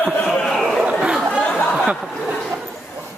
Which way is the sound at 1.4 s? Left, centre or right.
Centre.